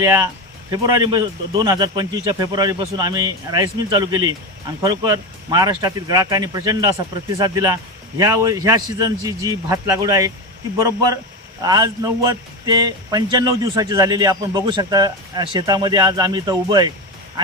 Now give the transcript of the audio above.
या फेब्रुवारी 2025च्या फेब्रुवारीपासून आम्ही राईस मिल चालू केली आणि खरोखर महाराष्ट्रातील ग्राहकांनी प्रचंड असा प्रतिसाद दिला. ह्या सीझनची जी भात लागवड आहे ती बरोबर आज 90 ते 95 दिवसाची झालेली आपण बघू शकता. शेतामध्ये आज आम्ही इथं उभं आहे.